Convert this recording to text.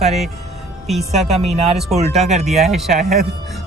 सारे पीसा का मीनार, इसको उल्टा कर दिया है शायद।